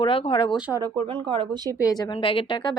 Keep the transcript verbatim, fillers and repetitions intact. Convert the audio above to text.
ওরা ঘরে বসে অর্ডার করবেন, ঘরে বসেই পেয়ে যাবেন। ব্যাগের টাকা।